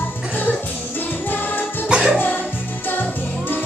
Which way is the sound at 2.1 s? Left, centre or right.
Left.